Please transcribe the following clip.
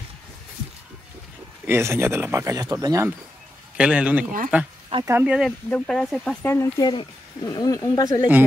Y el señor de las vacas ya está ordeñando. Que él es el único que está. A cambio de un pedazo de pastel no quiere un vaso de leche.